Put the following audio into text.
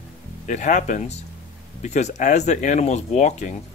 It happens because as the animal is walking,